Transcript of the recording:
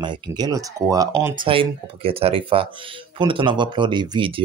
Ya kengele utakuwa on time kupokea taarifa punde tunapo upload video.